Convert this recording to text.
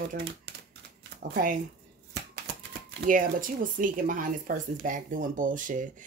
Children. Okay. Yeah, but you was sneaking behind this person's back doing bullshit.